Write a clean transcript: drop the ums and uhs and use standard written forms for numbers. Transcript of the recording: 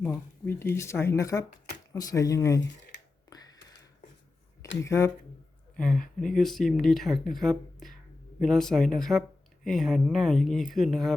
บอกวิธีใส่นะครับว่าใส่ยังไง โอเคครับ อันนี้คือซิม dtac นะครับ เวลาใส่นะครับ ให้หันหน้าอย่างนี้ขึ้นนะครับ